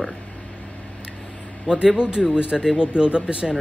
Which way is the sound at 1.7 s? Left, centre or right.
Right.